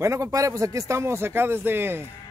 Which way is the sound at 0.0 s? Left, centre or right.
Right.